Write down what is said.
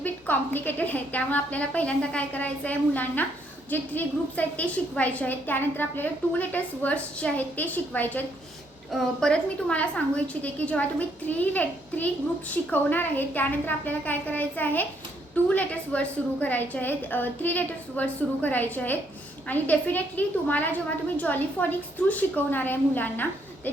Bit complicated आहे. त्यामुळे आपल्याला पहिल्यांदा काय करायचं आहे, मुलांना जे थ्री ग्रुप्स आहेत ते शिकवायचे आहेत. त्यानंतर आपल्याला to letters words जे आहेत ते शिकवायचे आहेत. परत मी तुम्हाला सांगू इच्छिते की जेव्हा तुम्ही थ्री ग्रुप शिकवणार आहे, त्यानंतर आपल्याला काय करायचं आहे, to letters words सुरू करायचे आहेत, three letters words सुरू करायचे आहेत. आणि डेफिनेटली तुम्हाला जेव्हा तुम्ही jolly phonics through शिकवणार आहे मुलांना ते.